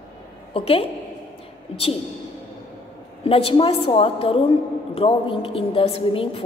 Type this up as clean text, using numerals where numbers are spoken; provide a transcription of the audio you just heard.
Okay, G. Najma saw Tarun drawing in the swimming.